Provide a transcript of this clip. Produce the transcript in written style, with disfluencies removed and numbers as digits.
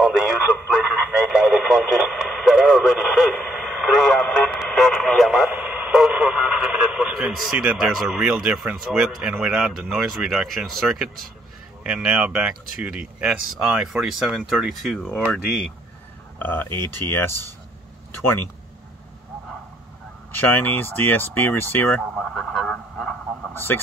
On the use of places made by the countries that are already safe. Triathlete Desney Amat also has limited You can see that there's a real difference with and without the noise reduction circuit. And now back to the SI4732 or the ATS20 Chinese DSP receiver.